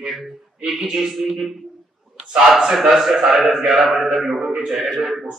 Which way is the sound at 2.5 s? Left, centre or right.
Centre.